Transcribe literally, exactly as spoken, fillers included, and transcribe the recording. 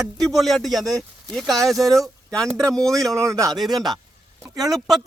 അടിപൊളിയായിട്ട് ചെയ്യാം. ദേ ഈ കായ ഒരു രണ്ടര മൂന്ന് കിലോ ഉണ്ട്. അത് ഇത് കണ്ട എളുപ്പത്തിൽ.